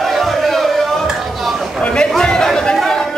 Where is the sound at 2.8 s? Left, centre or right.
Centre.